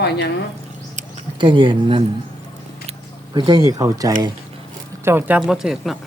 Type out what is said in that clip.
หยัง จั่งสินั่น เพิ่นจั่งสิเข้าใจ เจ้าจับบ่ถูกเนาะ